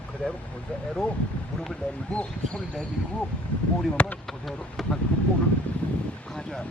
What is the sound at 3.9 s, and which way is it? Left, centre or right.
Speech, left.